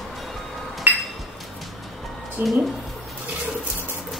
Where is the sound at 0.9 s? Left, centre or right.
Right.